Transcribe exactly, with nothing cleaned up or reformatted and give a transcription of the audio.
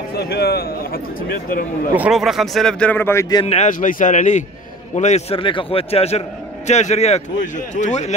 فيها حتى ثلاثمية درهم ولا. الخروف راه خمسة آلاف درهم، راه باغي يدير النعاج، الله يسهل عليه والله يسر لك أخويا التاجر. تاجر ياك؟ تويجر تويجر.